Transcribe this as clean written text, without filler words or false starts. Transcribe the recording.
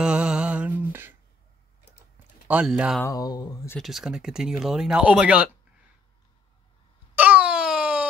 Allow. Is it just gonna continue loading now? Oh my god! Oh!